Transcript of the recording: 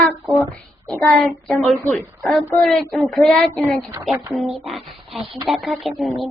하고 이걸 좀 얼굴을 좀 그려주면 좋겠습니다. 자, 시작하겠습니다.